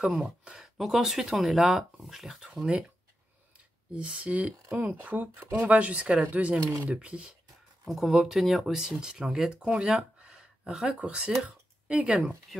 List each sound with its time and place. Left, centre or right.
0.2 s speech: centre
3.9 s speech: right
7.0 s speech: centre
7.9 s speech: centre
9.8 s a sound: centre
10.9 s speech: right